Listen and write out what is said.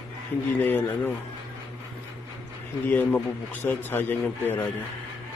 Hindi na yan ano, hindi yan mabubuksan, sayang yung pera niya.